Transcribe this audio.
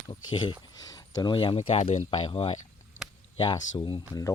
โอเค ตัวนู้นยังไม่กล้าเดินไปเพราะว่า หญ้าสูงมันรก